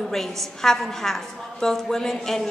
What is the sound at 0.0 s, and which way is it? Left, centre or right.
A woman's voice, centre.